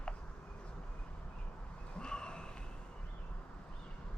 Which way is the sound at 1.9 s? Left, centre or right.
Left.